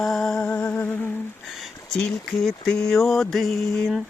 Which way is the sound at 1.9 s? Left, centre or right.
Centre.